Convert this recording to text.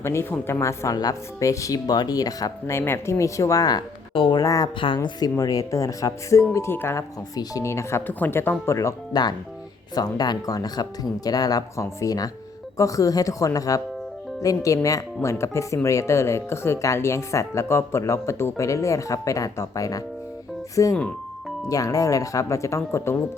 วันนี้ผมจะมาสอนรับ Spaceship Body นะครับ ใน map ที่มีชื่อว่า Solar Punk Simulator นะครับ ซึ่งวิธีการรับของฟรีชิ้นนี้นะครับ ทุกคนจะต้องปลดล็อกด่าน 2 ด่านก่อนนะครับ ถึงจะได้รับของฟรีนะ ก็คือให้ทุกคนนะครับ เล่นเกมเนี้ยเหมือนกับ Pet Simulator เลย ก็คือการเลี้ยงสัตว์แล้วก็ปลดล็อกประตูไปเรื่อยๆนะครับ ไปด่านต่อไปนะ ซึ่งอย่างแรกเลยนะครับ เราจะต้องกดตรงรูป